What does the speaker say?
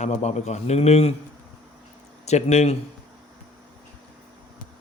มาเบาไปก่อน 11 71